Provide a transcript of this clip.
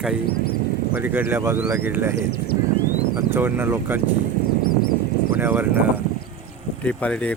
काही पलीकडल्या बाजूला गेलेले आहेत. 55 लोकांची पुण्यावरनं ट्रिप आलेली.